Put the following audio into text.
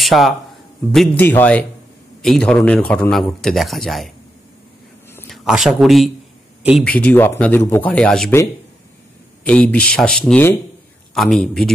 বৃদ্ধি হয়, এই ধরনের ঘটনা ঘটতে দেখা যায়। আশা করি এই ভিডিও আপনাদের উপকারে আসবে, এই বিশ্বাস নিয়ে আমি ভিডিও।